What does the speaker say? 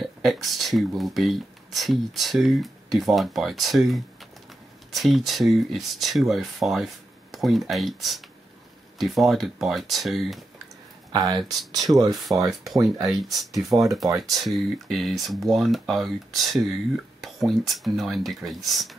X2 will be T2 divided by 2. T2 is 205.8 divided by 2, and 205.8 divided by 2 is 102.9 degrees.